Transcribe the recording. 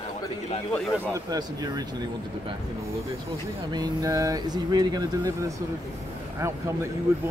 But he wasn't the person you originally wanted to back in all of this, was he? I mean, is he really going to deliver the sort of outcome that you would want?